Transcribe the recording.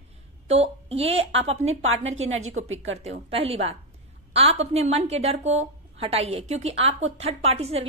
तो ये आप अपने पार्टनर की एनर्जी को पिक करते हो। पहली बात, आप अपने मन के डर को हटाइए, क्योंकि आपको थर्ड पार्टी से।